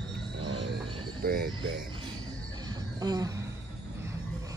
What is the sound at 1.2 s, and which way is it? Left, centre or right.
Music, right.